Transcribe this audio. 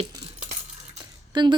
ตึง